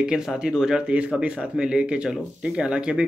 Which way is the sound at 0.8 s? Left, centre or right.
Right.